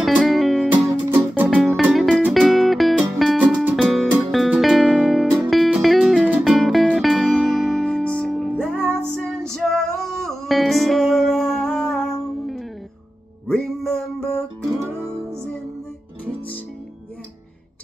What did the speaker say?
So laughs and jokes around. Remember girls in the kitchen, yeah.